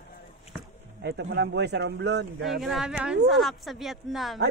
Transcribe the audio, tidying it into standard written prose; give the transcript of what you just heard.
Ito pala ang buhay sa Romblon. Ay, grabe. Ang sarap sa Vietnam. Ay,